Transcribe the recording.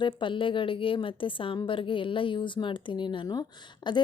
ಪಲ್ಯಗಳಿಗೆ ಮತ್ತು ಸಾಂಬಾರಿಗೆ ಎಲ್ಲ ಯೂಸ್ ಮಾಡ್ತೀನಿ ನಾನು. ಅದೇ.